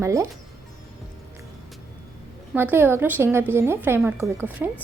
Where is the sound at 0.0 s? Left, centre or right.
Centre.